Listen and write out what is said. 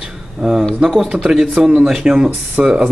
Знакомство традиционно начнем с